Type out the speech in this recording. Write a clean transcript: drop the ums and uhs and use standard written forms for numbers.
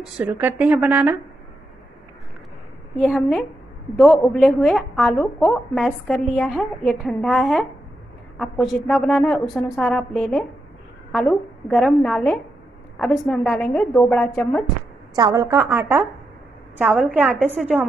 शुरू करते हैं बनाना। ये हमने 2 उबले हुए आलू को मैश कर लिया है। ये ठंडा है, आपको जितना बनाना है उस अनुसार आप ले लें। आलू गरम ना लें। अब इसमें हम डालेंगे 2 बड़ा चम्मच चावल का आटा। चावल के आटे से जो हम